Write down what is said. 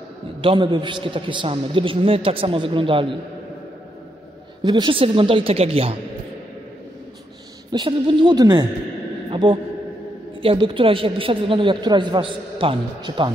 Domy były wszystkie takie same. Gdybyśmy my tak samo wyglądali. Gdyby wszyscy wyglądali tak jak ja. No świat by był nudny. Albo jakby świat wyglądał jak któraś z was pań czy pan.